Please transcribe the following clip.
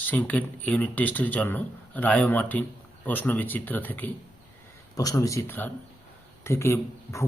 Second unit টেস্টের জন্য রায় Martin প্রশ্নবিচিত্রার থেকে।